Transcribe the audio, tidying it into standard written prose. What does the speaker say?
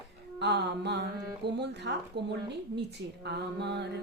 আমার কোমল ধা কোমল নি নিচে, আমার।